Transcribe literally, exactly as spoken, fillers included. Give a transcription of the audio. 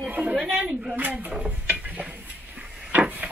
Gönelim gönelim.